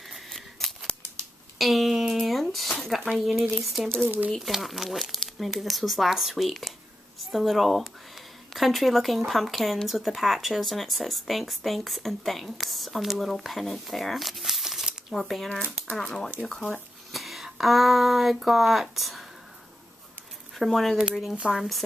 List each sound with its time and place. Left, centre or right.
0.3 s scissors: centre
1.6 s a sound: centre
2.9 s speech: centre
4.0 s speech: right
4.3 s speech: centre
17.1 s speech: centre
20.5 s speech: centre